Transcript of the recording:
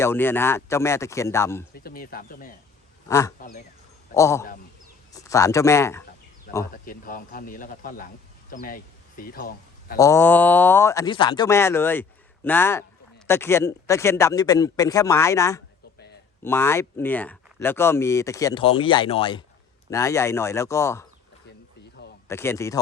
ยวเนี่ยนะฮะเจ้าแม่ตะเคียนดำ นี่จะมีสามเจ้าแม่ อ่ะ ท่อนเล็กอะอ๋อ ตะเคียนด สามเจ้าแม่ ำครับแล้วก็ตะเคียนทองท่อนนี้แล้วก็ท่อนหลังเจ้าแม่อีกสีทอง อ๋อ อันนี้สามเจ้าแม่เลยนะ ตะเคียนดำนี่เป็นแค่ไม้นะ ตัวแปร ไม้เนี่ย แล้วก็มีตะเคียนทองที่ใหญ่หน่อยนะใหญ่หน่อยแล้วก็ ตะเคียนสีทอง ตะเคียนสีทอง